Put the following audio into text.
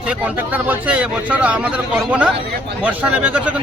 সে contractor বলছে এবছর আমাদের করবো না, বর্ষা নেমে গেছে।